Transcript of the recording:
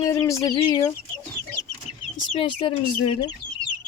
Lerimiz de büyüyor. İspençlerimiz de öyle.